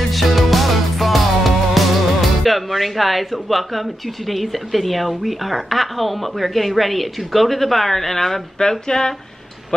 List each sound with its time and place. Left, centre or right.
0.1 s music: centre
2.4 s speech: centre
8.5 s speech: left